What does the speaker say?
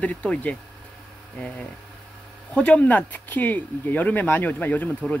또 이제 호접란, 특히 이게 여름에 많이 오지만 요즘은 덜